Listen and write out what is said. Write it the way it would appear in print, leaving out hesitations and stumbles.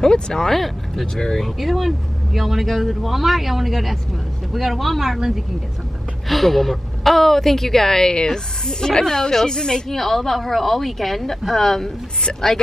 No, it's not. It's very. Either one. You all want to go to Walmart? You all want to go to Eskimo's? If we go to Walmart, Lindsay can get something. Go to Walmart. Oh, thank you guys. Even though she's been making it all about her all weekend, I